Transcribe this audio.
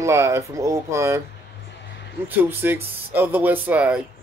Live from Old Pine, 26 of the West Side.